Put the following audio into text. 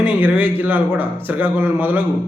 25 జిల్లాలు కూడా శ్రీకాకుళం మొదలగు.